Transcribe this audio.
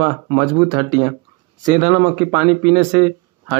मजबूत हड्डियाँ। सेंधा नमक के पानी पीने से।